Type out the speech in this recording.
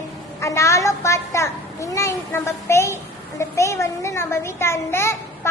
அந்த ஆளோ பார்த்தா என்ன நம்ம பேய், அந்த பேய் வந்து நம்ம வீட்டாண்ட.